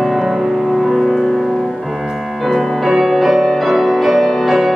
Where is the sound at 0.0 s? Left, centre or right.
Centre.